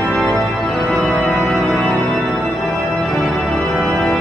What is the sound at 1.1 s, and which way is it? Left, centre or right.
Organ, centre.